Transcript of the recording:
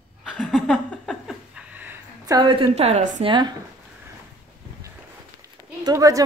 Cały ten taras, nie? Tu będzie.